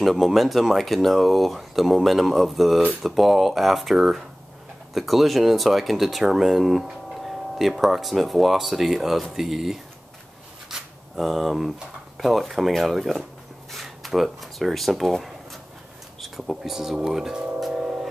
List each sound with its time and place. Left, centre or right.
0.0 s speech: centre
10.7 s a sound: centre
12.2 s speech: centre
17.7 s singing bowl: centre